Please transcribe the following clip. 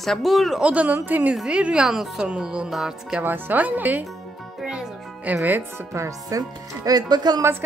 Bu odanın temizliği Rüya'nın sorumluluğunda artık yavaş yavaş. Razor. Evet, süpersin. Evet, bakalım başka.